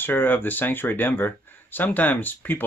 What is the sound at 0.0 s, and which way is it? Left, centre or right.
Speech, left.